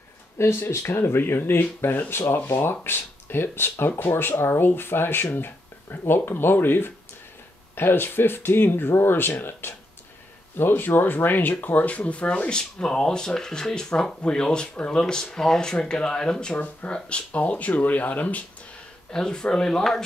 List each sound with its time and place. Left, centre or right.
0.4 s speech: left; by 16.5 s centre
16.5 s speech: left
19.1 s speech: centre